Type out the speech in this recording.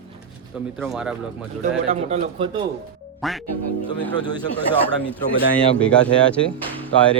તો મિત્રો, મારા બ્લોગમાં જોડાયા રહેજો. મોટા મોટા લખો તો. તો મિત્રો, જોઈ શકો છો, આપણા મિત્રો બધા અહીંયા ભેગા થયા છે. તો આ.